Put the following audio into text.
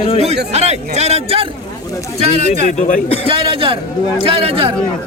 2, 2.5, 4000, 4000, 4000, 4000।